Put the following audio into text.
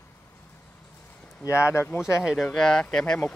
Và đợt mua xe thì được kèm theo một.